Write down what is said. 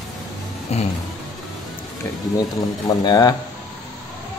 Kayak gini teman-teman ya.